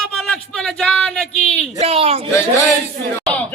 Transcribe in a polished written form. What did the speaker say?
Lakshmana Janaki. Jai Sriram.